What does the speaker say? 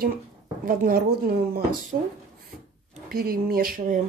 В однородную массу перемешиваем.